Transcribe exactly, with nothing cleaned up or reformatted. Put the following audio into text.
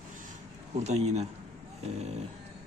Buradan yine e,